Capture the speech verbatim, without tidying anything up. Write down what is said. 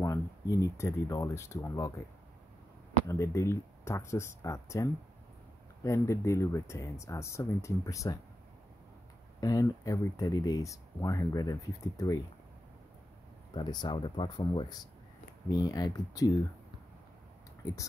One, you need thirty dollars to unlock it. And the daily taxes are ten, and the daily returns are seventeen percent. And every thirty days, one hundred fifty-three. That is how the platform works. V I P two, it's